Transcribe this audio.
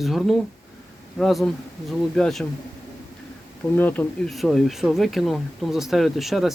Згорнув разом з голуб'ячим помьотом і все викинув, потім застелювати ще раз.